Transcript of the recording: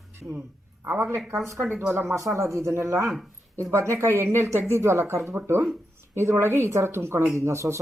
ಆವಾಗಲೇ ಕಲ್ಸ್ಕೊಂಡಿದ್ವಲ್ಲ ಮಸಾಲದು ಇದನ್ನೆಲ್ಲ, ಇದು ಬದನೆಕಾಯಿ ಎಣ್ಣೆಲಿ ತೆಗ್ದಿದ್ವಲ್ಲ ಕರೆದ್ಬಿಟ್ಟು, ಇದ್ರೊಳಗೆ ಈ ಥರ ತುಂಬ್ಕೊಳೋದು ಇದನ್ನ ಸ್ವಲ್ಪ.